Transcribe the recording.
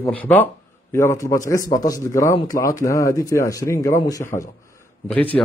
مرحبا. هي راه طلبات غير 17 غرام وطلعت لها هذه فيها 20 غرام وشي حاجة. بغيتيها.